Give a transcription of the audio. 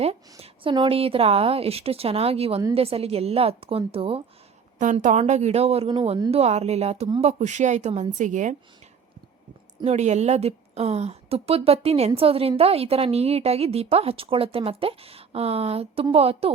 So ನೋಡಿ, ಈ ಥರ ಎಷ್ಟು ಚೆನ್ನಾಗಿ ಒಂದೇ ಸಲಿಗೆ ಎಲ್ಲ ಹತ್ಕೊಂತು. ನಾನು ತೊಗೊಂಡೋಗಿ ಇಡೋವರೆಗೂ ಒಂದೂ ಆರಲಿಲ್ಲ. ತುಂಬ ಖುಷಿ ಆಯಿತು ಮನಸ್ಸಿಗೆ. ನೋಡಿ, ಎಲ್ಲ ತುಪ್ಪದ ಬತ್ತಿ ನೆನೆಸೋದ್ರಿಂದ ಈ ಥರ ನೀಟಾಗಿ ದೀಪ ಹಚ್ಕೊಳ್ಳುತ್ತೆ ಮತ್ತು ತುಂಬ ಹೊತ್ತು.